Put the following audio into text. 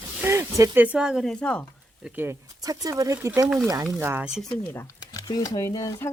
제때 수확을 해서 이렇게 착즙을 했기 때문이 아닌가 싶습니다. 그리고 저희는.